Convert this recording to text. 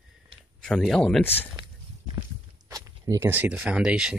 from the elements. And you can see the foundation.